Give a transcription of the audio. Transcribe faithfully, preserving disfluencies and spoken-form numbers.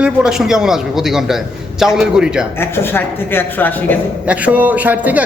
Production কেমন আসবে প্রতি ঘন্টায় চাউলের গুঁড়িটা? একশো ষাট থেকে একশো আশি কেজি। একশো ষাট থেকে।